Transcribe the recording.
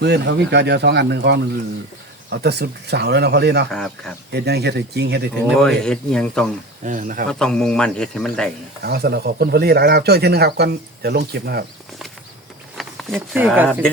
ปืนเขามีจอเดียวสองอันหนึ่งของหนึ่งเอาแต่สุดสาวเลยนะพอลี่เนาะ ครับครับ เฮ็ดหยังเฮ็ดให้จริงเฮ็ดให้ถึง โอ้ยเฮ็ดอิหยังต้อง เออนะครับ ก็ต้องมุ่งมั่นเฮ็ดให้มันได้ เอาสำหรับขอบคุณพอลี่หลายนะครับช่วยทีนึงครับก่อนจะลงคลิปนะครับ FC ก็ ครับ สิ